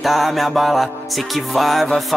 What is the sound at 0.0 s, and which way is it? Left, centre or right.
Music, centre.